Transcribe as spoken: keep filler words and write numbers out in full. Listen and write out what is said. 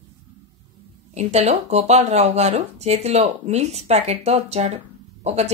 ఇంతలో గోపాలరావు గారు చేతిలో మీల్స్ ప్యాకెట్తో వచ్చాడు. ఒక.